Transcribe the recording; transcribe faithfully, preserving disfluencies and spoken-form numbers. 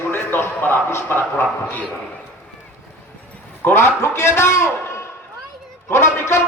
দশ পারা বিশ পারা কোরআন ঢুকিয়ে দাও, কোরআন ঢুকিয়ে দাও, কোন বিকল্প।